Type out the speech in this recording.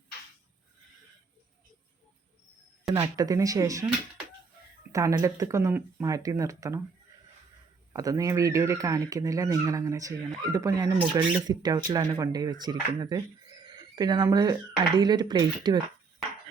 നട്ടതിന് ശേഷം തണലത്തേക്കൊന്നും മാറ്റി നിർത്തണം. അതൊന്നും ഞാൻ വീഡിയോയിൽ കാണിക്കുന്നില്ല, നിങ്ങളങ്ങനെ ചെയ്യണം. ഇതിപ്പോൾ ഞാൻ മുകളിൽ സിറ്റ് ഔട്ടിലാണ് കൊണ്ടുപോയി വെച്ചിരിക്കുന്നത്. പിന്നെ നമ്മൾ അടിയിലൊരു പ്ലേറ്റ്.